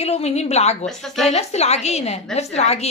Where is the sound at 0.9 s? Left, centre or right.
Centre.